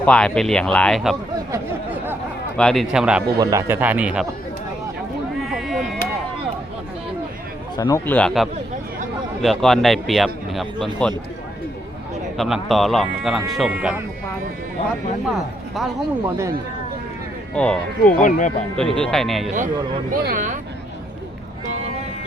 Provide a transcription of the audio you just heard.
ควายไปเลี้ยงหลายครับ วารินชำราบอุบลราชธานีครับ สนุกเหลือครับ เหลือก้อนได้เปรียบนี่ครับเบื้องคน กำลังต่อรองกำลังชมกัน ปานของมึงบ่แม่น โอ้ ลูกมันแม่ป่ะ ตัวนี้คือไข่แน่อยู่ครับ